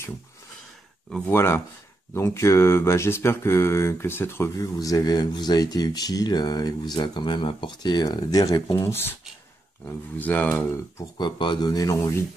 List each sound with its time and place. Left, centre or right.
1.3 s speech: left
4.6 s speech: left
8.7 s speech: left
10.1 s speech: centre
11.1 s speech: left
11.7 s speech: left